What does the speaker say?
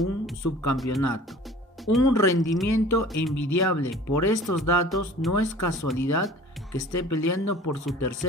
Un subcampeonato. Un rendimiento envidiable. Por estos datos no es casualidad que esté peleando por su tercer